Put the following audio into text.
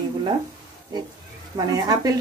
এগুলা মানে আপেল।